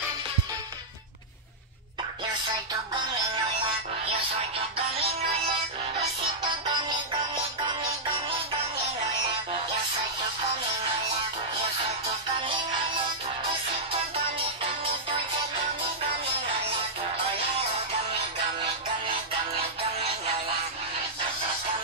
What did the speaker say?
Yo soy tu gominola, yo soy tu gominola, osito gummy, gummy, gummy, gummy, gominola. Yo soy tu gominola, yo soy tu gominola, osito gummy, gummy, dulce gummy, gominola. Oleo gummy, gummy, gummy, gummy, gominola.